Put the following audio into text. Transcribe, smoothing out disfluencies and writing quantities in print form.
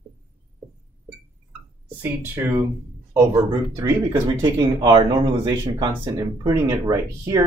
C2 over root 3, because we're taking our normalization constant and putting it right here.